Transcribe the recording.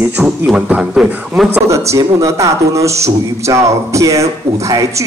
杰出艺文团队。我们做的节目呢，大多呢属于比较偏舞台剧。